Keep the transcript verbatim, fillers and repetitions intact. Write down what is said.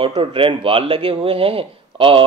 Auto drain वाल लगे हुए हैं और।